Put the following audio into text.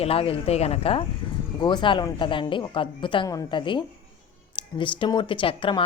ఇలా వెళ్తే గనక గోశాల ఉంటుందండి, ఒక అద్భుతంగా ఉంటుంది. విష్ణుమూర్తి చక్రం.